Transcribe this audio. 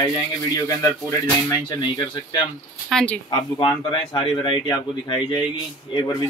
जाएंगे वीडियो के अंदर पूरे डिजाइन मेंशन नहीं कर सकते हम। हाँ जी। आप दुकान पर आए, सारी वैरायटी आपको दिखाई जाएगी। एक बार।